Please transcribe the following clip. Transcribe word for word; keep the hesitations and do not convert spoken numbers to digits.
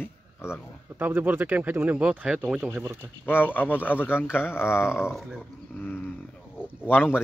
O jaga o. Tabuk je borok je camp khai tongmani bo thaio tongwi tong hai borok. Bo abo ah jaga wngkha Wanungbari.